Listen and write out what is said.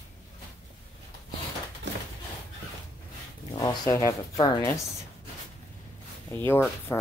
You also have a furnace, a York furnace.